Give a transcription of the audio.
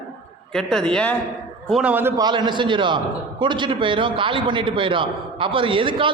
கெட்டது. ஏன்? பூனை வந்து பால் என்ன செஞ்சிடும்? குடிச்சிட்டு போயிடும், காலி பண்ணிட்டு போயிடும். அப்புறம் எதுக்காவது.